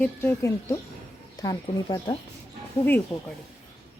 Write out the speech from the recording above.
ক্ষেত্রেও কিন্তু থানকুনি পাতা খুবই উপকারী।